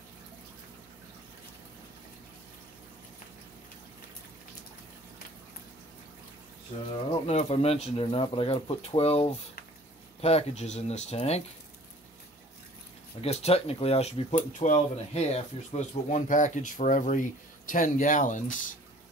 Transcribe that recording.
So I don't know if I mentioned it or not, but I got to put 12 packages in this tank. I guess technically I should be putting 12 and a half. You're supposed to put one package for every 10 gallons.